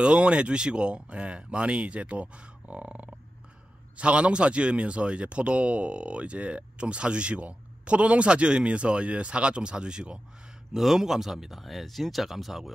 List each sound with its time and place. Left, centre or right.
0.0 s speech: centre
10.7 s speech: centre